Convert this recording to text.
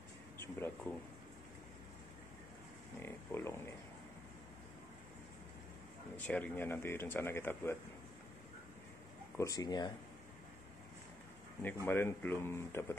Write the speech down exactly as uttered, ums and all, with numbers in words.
Sumberagung. Ini bolong nih. Ini sharingnya nanti rencana kita buat kursinya. Ini kemarin belum dapat.